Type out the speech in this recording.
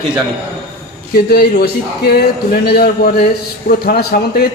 কে জানি। কিন্তু এই রশিদকে তুলে নিয়ে যাওয়ার পরে পুরো থানার সামন থেকে।